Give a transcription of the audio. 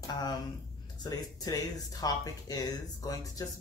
So today's topic is going to just